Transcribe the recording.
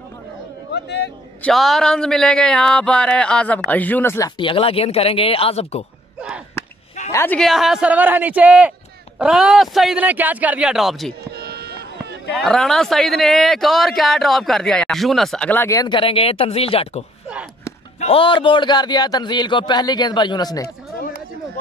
4 run मिलेंगे यहाँ पर आजब। यूनस लेफ्टी अगला गेंद करेंगे आजब को। एज गया है, सरवर है नीचे, राणा सईद ने कैच कर दिया ड्रॉप जी। राणा सईद ने एक और कैच ड्रॉप कर दिया। यूनस अगला गेंद करेंगे तंजील जट को और बोल्ड कर दिया तंजील को पहली गेंद पर यूनस ने।